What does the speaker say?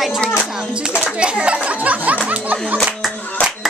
I drink some. She's gonna drink.